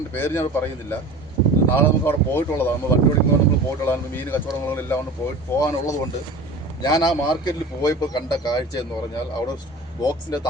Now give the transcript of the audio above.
പേര് ഞാൻ പറയുന്നില്ല. നാളെ നമുക്ക് അവിടെ പോയിട്ടുള്ളതാണ്. നമ്മൾ വണ്ടി ഓടിക്കുന്നതുകൊണ്ട് നമ്മൾ പോയിട്ടുള്ളതാണ്. മീൻ കച്ചവടങ്ങളെല്ലാം കൊണ്ട് പോകാനുള്ളത് കൊണ്ട് ഞാൻ ആ മാർക്കറ്റിൽ പോയപ്പോൾ കണ്ട കാഴ്ച എന്ന് പറഞ്ഞാൽ അവിടെ ബോക്സിന്റെ അകത്ത്.